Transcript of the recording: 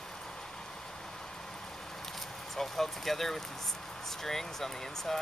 It's all held together with these strings on the inside.